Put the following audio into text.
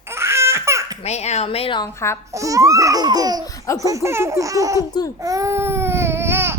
ไม่เอาไม่ลองครับกุ้งกุ้งกุ้งกุ้งกุ้งเอากุ้งกุ้งกุ้งกุ้งกุ้งกุ้งกุ้ง